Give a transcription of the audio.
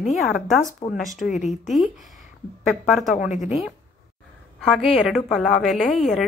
ಅರ್ಧ ಸ್ಪೂನ್ನಷ್ಟು ಈ ರೀತಿ ಪೆಪ್ಪರ್ ತೊಗೊಂಡಿದ್ದೀನಿ. ಹಾಗೆ 2 ಪಲಾವ್ ಎಲೆ, 2.